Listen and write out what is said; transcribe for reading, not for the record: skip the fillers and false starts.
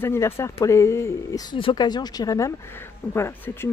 anniversaires, pour les occasions, je dirais même. Donc voilà, c'est une